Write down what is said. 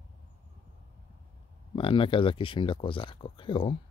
Mennek ezek is, mind a kozákok. Jó.